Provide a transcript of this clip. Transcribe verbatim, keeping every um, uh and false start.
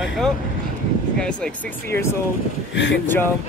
No, this guy's like sixty years old, he can jump.